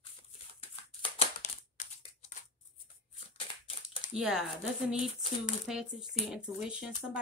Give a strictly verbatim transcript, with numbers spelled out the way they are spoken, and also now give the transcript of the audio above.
Yeah, there's a need to pay attention to your intuition. Somebody.